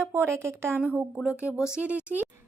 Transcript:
পর এক একটা আমি হুকগুলোকে বসিয়ে দিচ্ছি।